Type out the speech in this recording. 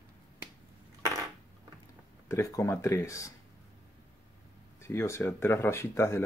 3,3. ¿Sí? O sea, tres rayitas de la